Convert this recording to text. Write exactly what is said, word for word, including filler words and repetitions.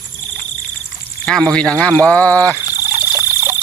งามบ่พี่น้องงามบ่